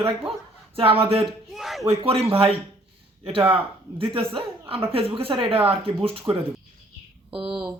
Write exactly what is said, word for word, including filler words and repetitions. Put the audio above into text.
রাখবো যে আমাদের ওই করিম ভাই এটা দিতেছে, আমরা ফেসবুকে স্যার এটা আর কি বুস্ট করে দেব। ও।